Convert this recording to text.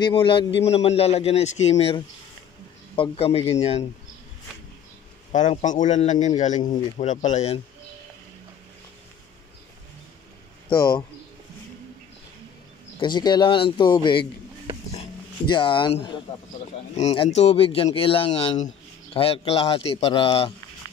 Hindi mo naman lalagyan ng skimmer pagka may ganyan. Parang pang-ulan lang yan, galing hindi. Wala pala yan. Ito. Kasi kailangan ang tubig diyan. Ang tubig diyan kailangan kaya kalahati para.